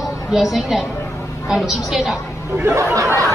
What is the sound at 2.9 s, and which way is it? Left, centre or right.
Speech, right.